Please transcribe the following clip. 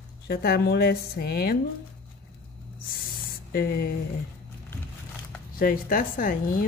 Já tá amolecendo. Já está saindo.